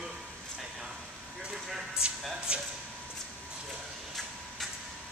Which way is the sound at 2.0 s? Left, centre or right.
Centre.